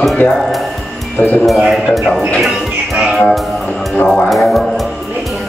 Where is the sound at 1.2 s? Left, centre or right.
Left.